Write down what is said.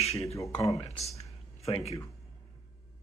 Appreciate your comments. Thank you.